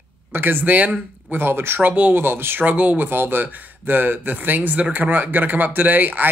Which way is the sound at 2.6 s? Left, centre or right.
Right.